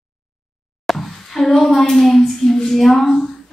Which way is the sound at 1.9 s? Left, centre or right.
Centre.